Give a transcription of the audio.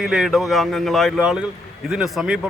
ഇടവക അംഗങ്ങളായുള്ള ആളുകൾ, ഇതിന് സമീപ.